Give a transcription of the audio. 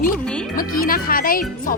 เมื่อกี้นะคะได้สอบ